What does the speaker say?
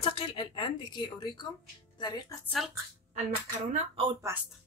أنتقل الآن لكي أريكم طريقة سلق المعكرونة أو الباستا.